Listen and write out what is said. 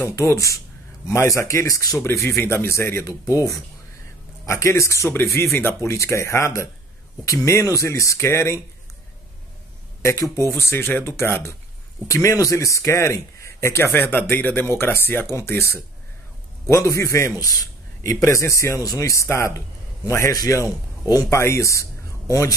São todos, mas aqueles que sobrevivem da miséria do povo, aqueles que sobrevivem da política errada, o que menos eles querem é que o povo seja educado. O que menos eles querem é que a verdadeira democracia aconteça. Quando vivemos e presenciamos um estado, uma região ou um país onde